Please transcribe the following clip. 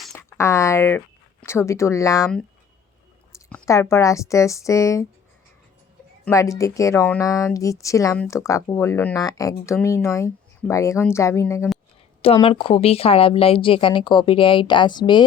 আর ছবি তুললাম। তারপর আস্তে আস্তে বাড়ির দিকে রওনা দিচ্ছিলাম, তো কাকু বলল না একদমই নয়, বাড়ি এখন যাবি না। তো আমার খুবই খারাপ লাগছে, এখানে কপিরাইট আসবে।